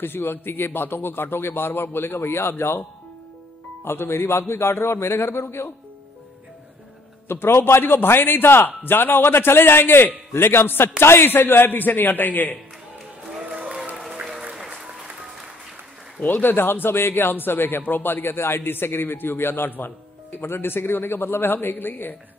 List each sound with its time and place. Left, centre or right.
0.0 s a man's voice: left
3.8 s a man's voice: left
7.2 s a man's voice: left
13.4 s applause: right
14.5 s applause: centre
16.2 s a man's voice: left